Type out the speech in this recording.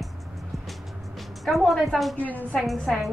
咁我哋就完成成。